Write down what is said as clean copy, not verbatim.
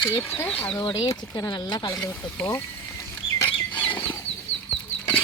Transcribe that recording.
சேர்த்து அதோடையே சிக்கனை நல்லா கலந்து விட்டுப்போம்.